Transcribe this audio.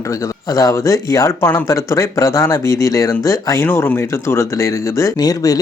இருக்குது. அதாவது யாழ்ப்பாணம் பருத்துறை பிரதான வீதியிலிருந்து 500 மீட்டர் தூரத்தில் இருக்குது. நீர்வேலி.